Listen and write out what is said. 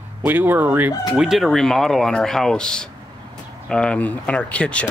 We did a remodel on our house, on our kitchen.